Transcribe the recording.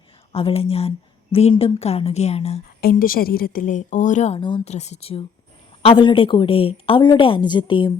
അവളെ ഞാൻ വീണ്ടും കാണുകയാണ്. എന്റെ ശരീരത്തിലെ ഓരോ അണുവും ത്രസിച്ചു. അവളുടെ കൂടെ അവളുടെ അനുജത്തിയും.